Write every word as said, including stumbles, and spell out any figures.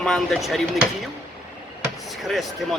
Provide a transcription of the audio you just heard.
Команда чарівників. Схрестимо.